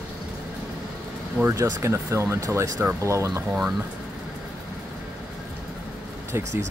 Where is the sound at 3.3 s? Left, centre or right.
Centre.